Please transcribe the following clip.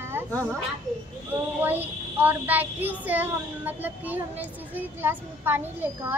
है। वही और बैटरी से हम मतलब कि हमने शीशे की गिलास में पानी लेकर।